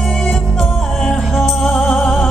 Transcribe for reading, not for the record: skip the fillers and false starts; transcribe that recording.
My heart.